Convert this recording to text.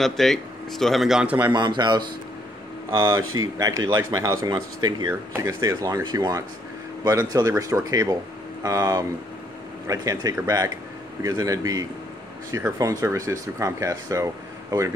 Update. Still haven't gone to my mom's house. She actually likes my house and wants to stay here. She can stay as long as she wants. But until they restore cable, I can't take her back because then it'd be her phone service is through Comcast, so I wouldn't be.